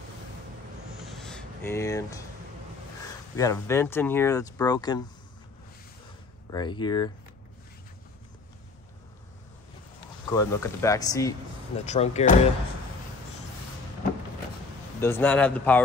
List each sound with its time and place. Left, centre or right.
1.0 s a sound: centre
3.3 s speech: centre
6.5 s speech: centre
10.3 s speech: centre
15.0 s speech: centre